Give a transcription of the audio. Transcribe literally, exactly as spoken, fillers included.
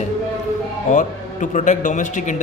और to protect domestic.